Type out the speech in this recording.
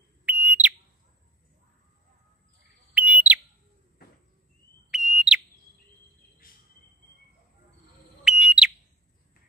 (no speech)